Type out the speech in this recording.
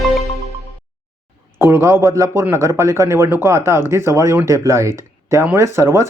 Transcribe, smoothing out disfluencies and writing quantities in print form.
कुळगाव बदलापूर नगरपालिका निवडणुका आता अगदी जवळ येऊन ठेपल्या आहेत. त्यामुळे सर्वच.